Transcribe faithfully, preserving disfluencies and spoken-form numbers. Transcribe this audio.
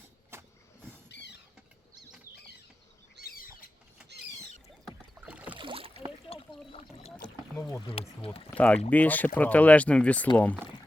Ну от, дивись, от. Так, більше протилежним віслом.